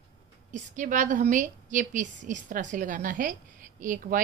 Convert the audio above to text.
इसके बाद हमें ये पीस इस तरह से लगाना है, एक।